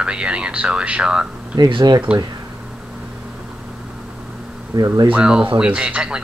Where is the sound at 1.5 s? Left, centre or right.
Right.